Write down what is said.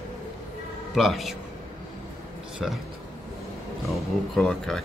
Plástico, certo? Então eu vou colocar.